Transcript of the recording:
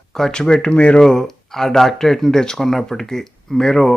ఖర్చు పెట్టి మీరు ఆ డాక్టరేట్ని తెచ్చుకున్నప్పటికీ మీరు